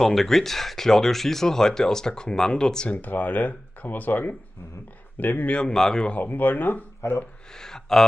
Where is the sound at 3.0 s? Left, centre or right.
Left.